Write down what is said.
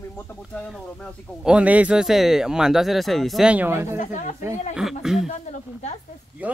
Mi moto, muchacho, yo no bromeo así con ¿Dónde hizo ese, mandó a hacer ese diseño? Te estaba pidiendo la información, ¿dónde lo pintaste? Yo